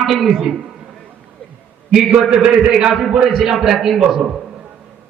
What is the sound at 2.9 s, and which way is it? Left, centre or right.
Speech, centre.